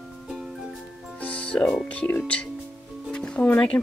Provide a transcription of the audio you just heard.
So cute. Oh, and I can